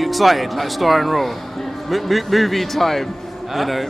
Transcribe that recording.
You excited, like starring role? Movie time, you know.